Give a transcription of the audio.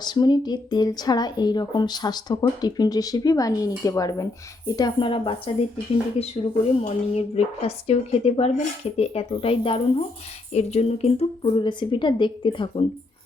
10 মিনিটে তেল ছাড়া এই রকম স্বাস্থ্যকর টিফিন রেসিপি বানিয়ে নিতে পারবেন। এটা আপনারা বাচ্চাদের টিফিন থেকে শুরু করে মর্নিংয়ের ব্রেকফাস্টেও খেতে পারবেন। খেতে এতটাই দারুণ হয়, এর জন্য কিন্তু পুরো রেসিপিটা দেখতে থাকুন।